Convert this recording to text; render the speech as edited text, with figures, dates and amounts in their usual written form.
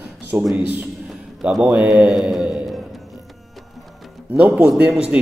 Sobre isso, tá bom? Não podemos